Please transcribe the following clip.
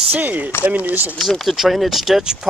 See, I mean, isn't the drainage ditch